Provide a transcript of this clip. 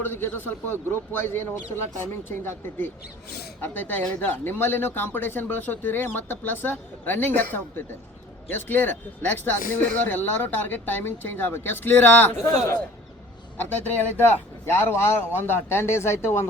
ಗೆದ್ದು ಸ್ವಲ್ಪ group wise ಏನು ಹೋಗ್ತಿಲ್ಲ, ಟೈಮಿಂಗ್ ಚೇಂಜ್ ಆಗ್ತೈತಿ. ಅರ್ಥ ಆಯ್ತಾ ಹೇಳಿದ? ನಿಮ್ಮಲ್ಲಿ ನೀವು ಕಾಂಪಿಟೇಷನ್ ಬೆಳೆಸೋತೀರಿ ಮತ್ತು ಪ್ಲಸ್ ರನ್ನಿಂಗ್ ಹೆಚ್ಚು ಹೋಗ್ತೈತೆ. S, clear? Next ಅಗ್ನಿವೀರ್ದವ್ರು ಎಲ್ಲರೂ target timing change ಆಗ್ಬೇಕು. ಎಸ್, ಕ್ಲಿಯರಾ? ಅರ್ಥ ಐತ್ರಿ ಹೇಳಿದ್ದ? ಯಾರು ಒಂದು 10 ಡೇಸ್ ಆಯ್ತು ಒಂದು.